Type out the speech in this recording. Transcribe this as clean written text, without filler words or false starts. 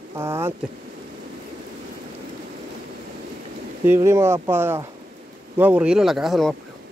Antes. Sí, primo, para no aburrirlo en la casa nomás.